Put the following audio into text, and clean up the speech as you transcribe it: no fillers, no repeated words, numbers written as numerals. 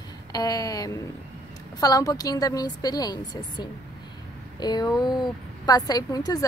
Falar um pouquinho da minha experiência, assim. Eu passei muitos